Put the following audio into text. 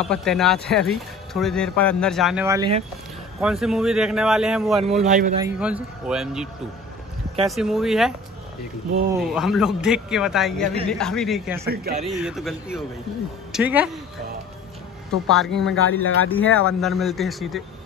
पर तैनात है। अभी थोड़ी देर पर अंदर जाने वाले हैं। कौन सी मूवी देखने वाले हैं वो अनमोल भाई बताएंगे। कौन सी? OMG 2। कैसी मूवी है वो हम लोग देख के बताएंगे, अभी नहीं कह सकते। अरे ये तो गलती हो गई। ठीक है, तो पार्किंग में गाड़ी लगा दी है, अब अंदर मिलते हैं सीधे।